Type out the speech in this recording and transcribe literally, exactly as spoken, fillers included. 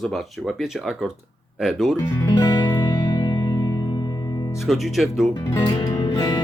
Zobaczcie, łapiecie akord E-dur, schodzicie w dół.